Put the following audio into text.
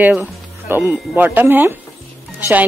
Bottom है। Shine.